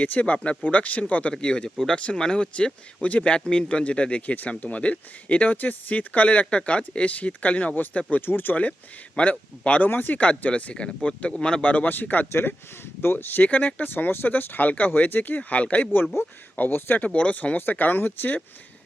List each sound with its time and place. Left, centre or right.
0.0 s speech: left
1.3 s speech: centre; by 8.2 s left
8.2 s speech: left
9.3 s speech: left
9.8 s speech: left
12.3 s speech: left
13.5 s speech: left
13.9 s speech: left
16.6 s speech: left
17.1 s speech: left